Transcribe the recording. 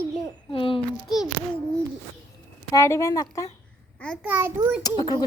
ఏడిపోయింది అక్క? అక్కడ.